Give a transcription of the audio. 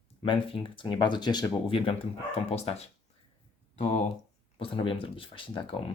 Man-Thing, co mnie bardzo cieszy, bo uwielbiam tą postać, to postanowiłem zrobić właśnie taką.